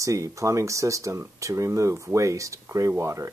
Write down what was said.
C. Plumbing system to remove waste graywater.